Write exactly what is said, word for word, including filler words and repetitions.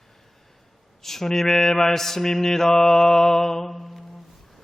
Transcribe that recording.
주님의 말씀입니다.